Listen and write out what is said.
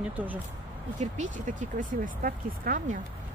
Мне тоже. И кирпич, и такие красивые вставки из камня.